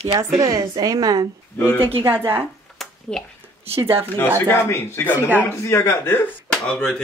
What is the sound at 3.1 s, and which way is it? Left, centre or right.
Speech, centre.